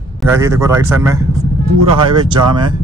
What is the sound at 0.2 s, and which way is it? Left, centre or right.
Speech, centre.